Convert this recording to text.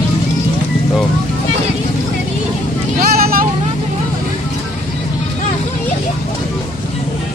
Tuh.